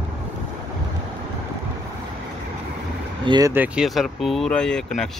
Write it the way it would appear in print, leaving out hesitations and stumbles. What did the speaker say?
ये देखिए सर पूरा ये कनेक्शन।